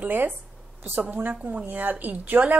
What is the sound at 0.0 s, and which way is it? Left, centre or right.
Speech, right.